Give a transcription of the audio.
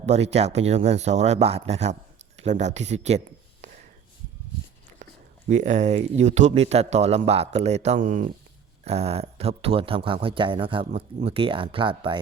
บริจาคเป็นจำนวนเงิน 200 บาทนะครับลำดับที่ 17 YouTube นี่ตัดต่อลำบากก็เลยต้อง ทบทวนทำความเข้าใจนะครับ เมื่อกี้อ่านพลาดไป